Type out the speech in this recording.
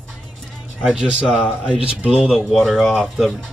I just blow the water off. The